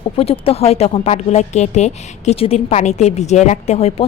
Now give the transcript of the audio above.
উপযুক্ত হয় তখন পাটগুলা কেটে কিছুদিন পানিতে ভিজিয়ে রাখতে হয়।